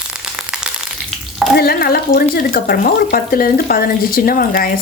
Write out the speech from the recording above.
இதெல்லாம் நல்லா பொரிஞ்சதுக்கப்புறமா ஒரு 10லேருந்து 15 சின்ன வெங்காயம்.